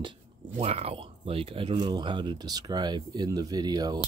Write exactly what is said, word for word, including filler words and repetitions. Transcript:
Wow, like I don't know how to describe in the video.